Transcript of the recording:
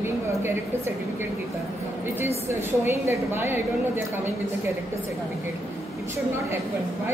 Character certificate दिता, which is showing that why, I don't know, they are coming with the character certificate. It should not happen. Why?